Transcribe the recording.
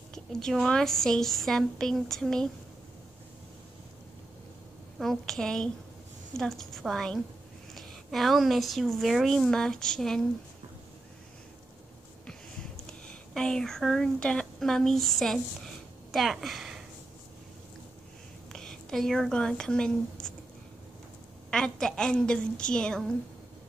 Do you want to say something to me? Okay, that's fine. I'll miss you very much, and I heard that Mommy said that you're going to come in at the end of June.